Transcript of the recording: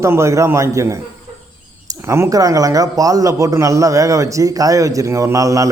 150 gram வாங்கிக்கோங்க. அமுக்குறாங்கிழங்க பாலில் போட்டு நல்லா வேக வச்சு காய வச்சுருங்க ஒரு 4 நாள்.